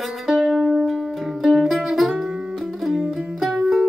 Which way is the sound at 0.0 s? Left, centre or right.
Centre.